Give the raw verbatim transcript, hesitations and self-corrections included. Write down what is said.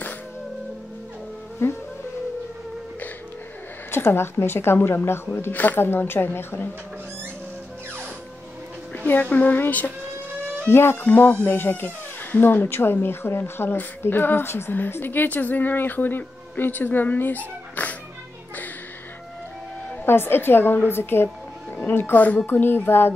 چقدر وقت می‌شه که امورم نخوردی؟ فقط نان چای می‌خورین؟ یک ماه می‌شه. یک ماه می‌شه که نان و چای می‌خورین، خلاص دیگه هیچ چیزی نیست. دیگه چیزی نمی‌خوریم، هیچ چیز هم نیست. پس اتو یگان روزه که کار بکنی و.